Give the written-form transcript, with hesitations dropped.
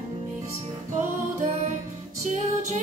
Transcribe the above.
Makes you bolder. Children.